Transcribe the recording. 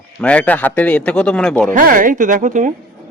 মানে একটা হাতের এ থেকেও তো মনে হয় বড়। হ্যাঁ, এই তো দেখো তুমি।